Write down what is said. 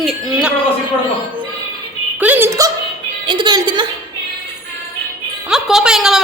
ಕುಡಿ, ನಿಂತ್ಕೋ ನಿಂತ್ಕೋ, ಹೇಳ್ತೀನ. ಅಮ್ಮ, ಕೋಪ ಹೆಂಗಮ್ಮ?